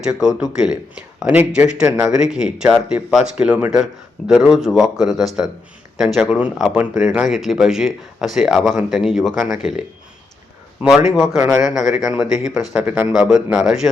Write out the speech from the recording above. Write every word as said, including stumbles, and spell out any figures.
कौतुक केले. अनेक ज्येष्ठ नागरिकही चार ते पाच किलोमीटर दररोज वॉक करत असतात. त्यांच्याकडून आपण प्रेरणा घेतली पाहिजे, असे आवाहन त्यांनी युवकांना केले. मॉर्निंग वॉक करणाऱ्या नागरिकांमध्येही प्रस्थापितांबाबत नाराजी.